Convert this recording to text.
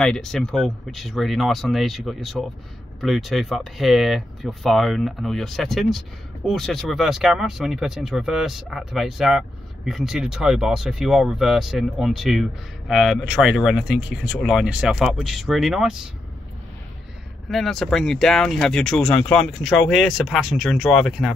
Made it simple, which is really nice on these. You've got your sort of Bluetooth up here, your phone and all your settings. Also, it's a reverse camera, so when you put it into reverse, activates that. You can see the tow bar, so if you are reversing onto a trailer or anything, you can sort of line yourself up, which is really nice. And then as I bring you down, you have your dual zone climate control here, so passenger and driver can have